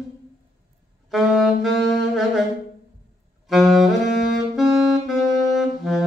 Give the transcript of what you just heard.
(no speech)